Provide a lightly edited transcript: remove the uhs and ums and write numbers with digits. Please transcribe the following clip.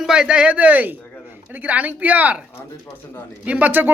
ভাই দেখে দেই, এটা কি running pair? 100% running. ডিম বাচ্চা।